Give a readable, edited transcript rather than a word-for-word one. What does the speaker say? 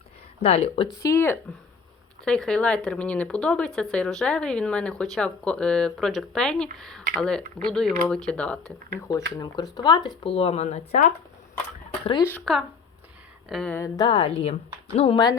Далі, цей хайлайтер мені не подобається, цей рожевий, він в мене хоча в Project Penny, але буду його викидати. Не хочу ним користуватись, поломана ця кришка. Далі, ну, у мене.